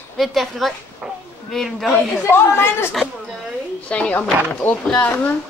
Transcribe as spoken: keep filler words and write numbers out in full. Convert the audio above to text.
Weer tegen weer een dode. We zijn nu allemaal aan het opruimen.